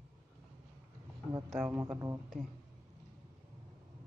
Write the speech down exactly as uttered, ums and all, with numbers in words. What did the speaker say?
Bataw mga kaluti.